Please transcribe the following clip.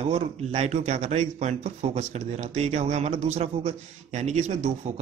और लाइट को क्या कर रहा है, एक पॉइंट पर फोकस कर दे रहा है। तो ये क्या हो गया हमारा दूसरा फोकस, यानी कि इसमें दो फोकस।